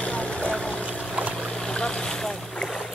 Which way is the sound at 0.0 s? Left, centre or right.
Left.